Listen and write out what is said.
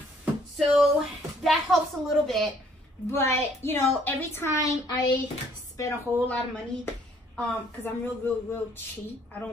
So that helps a little bit. But, you know, every time I spend a whole lot of money, because I'm real, real, real cheap. I don't